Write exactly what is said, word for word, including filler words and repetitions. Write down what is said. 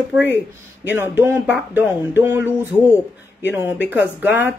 Pray. You know, don't back down. Don't lose hope, you know, because God